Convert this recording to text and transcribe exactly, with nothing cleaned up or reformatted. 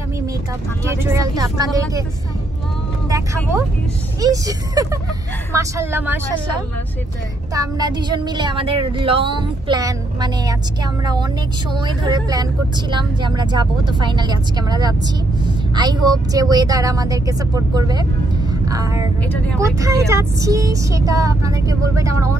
আমি মেকআপ টিউটোরিয়ালটা আপনাদেরকে দেখাবো। ইস, মাশাআল্লাহ মাশাআল্লাহ। সেটাই। তা আমরা দুজন মিলে আমাদের লং প্ল্যান, মানে আজকে আমরা অনেক সময় ধরে প্ল্যান করছিলাম যে আমরা যাব, তো ফাইনালি আজকে আমরা যাচ্ছি। I hope যে ওয়েদার আমাদেরকে সাপোর্ট করবে। আর কোথায় যাচ্ছি সেটা আপনাদেরকে বলবো। এটা আমার।